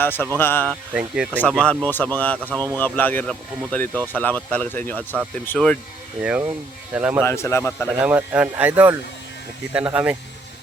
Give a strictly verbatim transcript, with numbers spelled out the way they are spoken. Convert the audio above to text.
Sa mga Thank you, thank kasamahan mo, sa mga kasama mo mga vlogger na pumunta dito. Salamat talaga sa inyo at sa Team Sword. You. Yun. Salamat. Maraming salamat talaga. Salamat. And idol, nagkita na kami.